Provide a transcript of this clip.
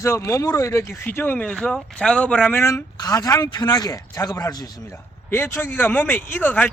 그래서 몸으로 이렇게 휘저으면서 작업을 하면은 가장 편하게 작업을 할 수 있습니다. 예초기가 몸에 익어갈